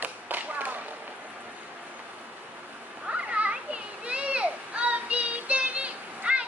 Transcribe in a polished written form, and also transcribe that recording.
Wow.